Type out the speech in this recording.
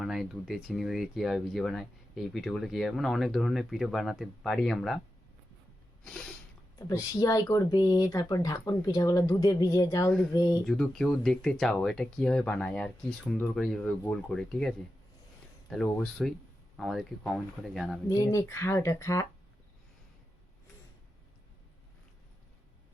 বানায়, দুধে চিনি দিয়ে কীভাবে ভিজিয়ে বানায়, এই পিঠেগুলো কীভাবে, মানে অনেক ধরনের পিঠে বানাতে পারি আমরা। তারপর শিয়াই করবে, তারপর ঢাকন পিঠাগুলো দুধে ভিজে জাল দিবে। যদি কেউ দেখতে চাও এটা কীভাবে বানায় আর কি সুন্দর করে এইভাবে গোল করে, ঠিক আছে, তাহলে অবশ্যই আমাদেরকে কমেন্ট করে জানাবেন। নে নে খা, ওটা খা।